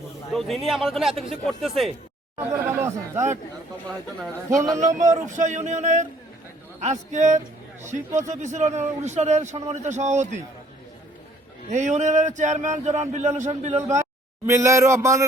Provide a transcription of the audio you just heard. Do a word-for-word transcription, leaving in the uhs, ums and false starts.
তো যিনি আমাদের জন্য এত কিছু করতেছে। আপনারা ভালো আছেন। যাক, পনেরো নম্বর রূপসা ইউনিয়নের আজকের শীতবস্ত্র বিতরণ অনুষ্ঠানের সম্মানিত সভাপতি, এই ইউনিয়নের চেয়ারম্যান জনাব বিল্লাল হোসেন বিলাল ভাই। বিসমিল্লাহির রহমান।